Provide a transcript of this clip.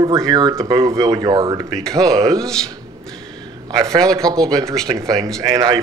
Over here at the Boeville yard because I found a couple of interesting things, and I